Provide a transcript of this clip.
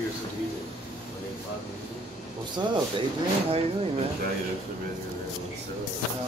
What's up, Adrian? How you doing, man? What's up?